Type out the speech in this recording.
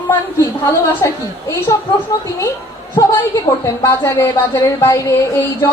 সম্মান কি, ভালোবাসা কি, এইসব প্রশ্ন তিনি সবাইকে করতেন, বাজারে, বাজারের বাইরে, এই।